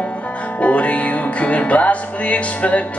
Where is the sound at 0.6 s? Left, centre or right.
Left.